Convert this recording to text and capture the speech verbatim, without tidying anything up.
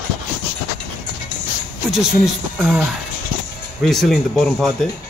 We just finished uh, resealing the bottom part there.